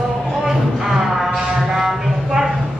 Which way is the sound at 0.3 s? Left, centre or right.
Centre.